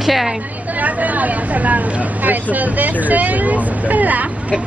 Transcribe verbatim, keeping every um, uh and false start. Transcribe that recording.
Okay. All right, so this is black.